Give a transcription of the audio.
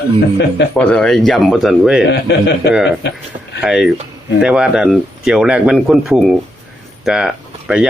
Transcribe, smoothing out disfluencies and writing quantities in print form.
พ่อไสวย้ำว่าซั่นเว้ย เออ แต่ว่าอันเที่ยวแรกมันคนพุ่งก็ไปย